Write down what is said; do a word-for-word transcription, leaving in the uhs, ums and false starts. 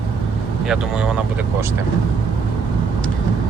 Я думаю, вона буде кошти.